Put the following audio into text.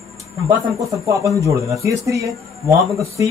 बस हमको सबको आपस में जोड़ देना। CH3 है, वहां पर C।